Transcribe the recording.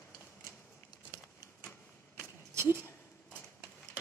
Третій.